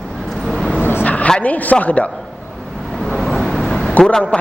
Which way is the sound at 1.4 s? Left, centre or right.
Left.